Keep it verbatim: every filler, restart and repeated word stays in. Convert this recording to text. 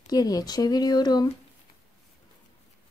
Geriye çeviriyorum.